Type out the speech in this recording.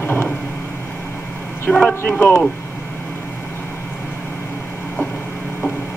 出発進行。